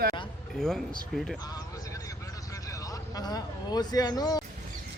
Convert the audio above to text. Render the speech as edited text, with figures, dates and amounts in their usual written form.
ఏం స్పీడ్. ఓసియాను.